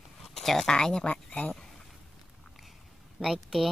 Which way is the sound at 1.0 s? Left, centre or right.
Left.